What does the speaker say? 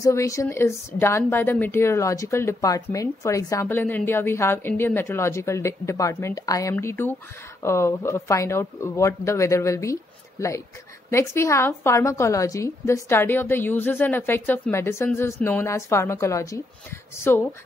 Observation is done by the meteorological department. For example, in India we have Indian Meteorological Department, IMD, to find out what the weather will be like. Next we have pharmacology. The study of the uses and effects of medicines is known as pharmacology. So